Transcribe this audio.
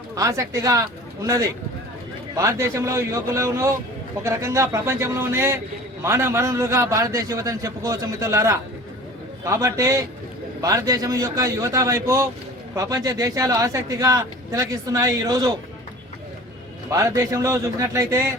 ఆసక్తిగా ఉన్నది. భారతదేశంలో యువకులను ఒక రకంగా ప్రపంచంలోనే మానవ వనరులుగా భారతదేశ యువతను చెప్పుకోవచ్చు మిత్రులారా. కాబట్టి భారతదేశం యొక్క యువత వైపు ప్రపంచ దేశాలు ఆసక్తిగా తిలకిస్తున్నాయి. ఈరోజు భారతదేశంలో చూసినట్లయితే.